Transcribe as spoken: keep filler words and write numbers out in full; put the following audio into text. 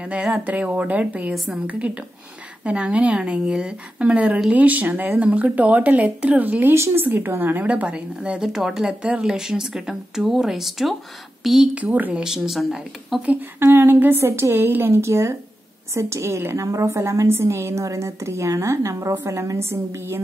അതായത് അത്രയും ordered pairs നമുക്ക് കിട്ടും. Then അങ്ങനെയാണെങ്കിൽ നമ്മൾ റിലേഷൻ, അതായത് നമുക്ക് ടോട്ടൽ എത്ര റിലേഷൻസ് കിട്ടുമെന്നാണ് ഇവിടെ പറയുന്നത്. അതായത് ടോട്ടൽ എത്ര റിലേഷൻസ് കിട്ടും? Two raise to P Q relations ഉണ്ടായിരിക്കും. ഓക്കെ, അങ്ങനെയാണെങ്കിൽ സെറ്റ് എയിൽ എനിക്ക് സെറ്റ് എയിൽ number of elements in A എന്ന് പറയുന്നത് ത്രീ ആണ്. Number of elements in B എന്ന്.